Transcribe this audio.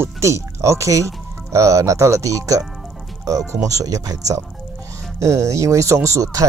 地，OK，拿到了第一个，库莫索要拍照，因为松鼠太。